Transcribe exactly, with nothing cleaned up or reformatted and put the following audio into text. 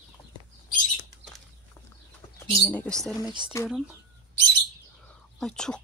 Bunu yine göstermek istiyorum. Ay, çok.